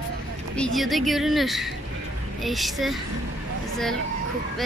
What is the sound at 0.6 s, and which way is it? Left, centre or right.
Speech, centre.